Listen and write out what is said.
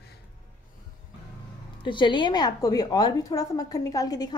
तो चलिए मैं आपको अभी और भी थोड़ा सा मक्खन निकाल के दिखा।